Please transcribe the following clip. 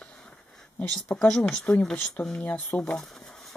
Я сейчас покажу вам что-нибудь, что мне особо.